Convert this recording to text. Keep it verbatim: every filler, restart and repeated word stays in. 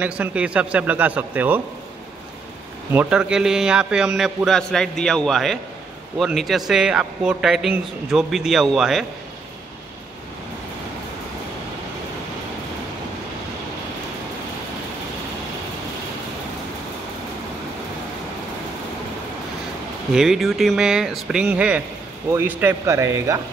Connection के हिसाब से आप लगा सकते हो। मोटर के लिए यहाँ पे हमने पूरा स्लाइड दिया हुआ है और नीचे से आपको टाइटिंग जॉब भी दिया हुआ है। हेवी ड्यूटी में स्प्रिंग है वो इस टाइप का रहेगा।